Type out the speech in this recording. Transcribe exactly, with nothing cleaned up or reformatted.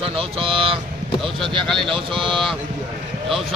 નવસો, નવસો ત્યાં ખાલી નવસો, નવસો.